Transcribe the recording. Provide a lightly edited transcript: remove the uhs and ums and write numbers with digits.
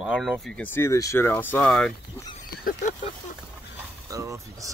I don't know if you can see this shit outside. I don't know if you can see.